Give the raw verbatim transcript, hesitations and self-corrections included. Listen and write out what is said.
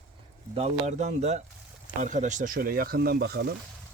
Dallardan da arkadaşlar şöyle yakından bakalım.